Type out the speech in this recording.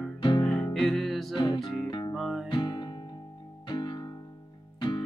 It is a deep mine.